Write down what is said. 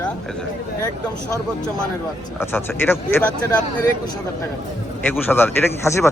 এই যে। একদম সর্বোচ্চ মানের বাচ্চা। আচ্ছা আচ্ছা, এটা এই বাচ্চাটা আপনার 21,000 টাকা। 21,000। এটা কি খাসির বাচ্চা?